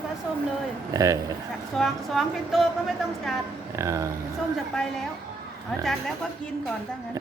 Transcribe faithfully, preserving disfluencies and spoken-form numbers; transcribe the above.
ป้าส้มเลย เออ สองสองเป็นโตก็ไม่ต้องจัด อ่า ส้มจะไปแล้วเอาจัดแล้วก็กินก่อนถ้างั้น